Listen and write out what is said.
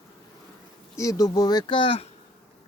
І дубовика.